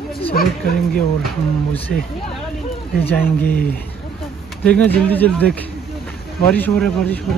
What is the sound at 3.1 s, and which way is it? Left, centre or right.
Speech, centre.